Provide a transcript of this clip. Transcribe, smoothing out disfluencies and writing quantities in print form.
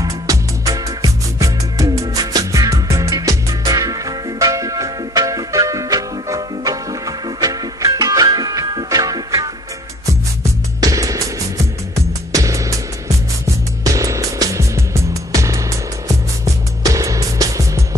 (no speech)